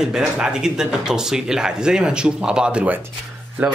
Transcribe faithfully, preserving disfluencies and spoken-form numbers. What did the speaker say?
البيانات العادي جدا، التوصيل العادي زي ما هنشوف مع بعض دلوقتي. لو.